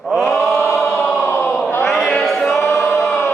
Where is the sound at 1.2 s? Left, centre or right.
Left.